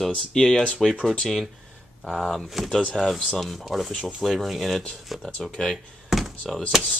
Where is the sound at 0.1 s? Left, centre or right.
Centre.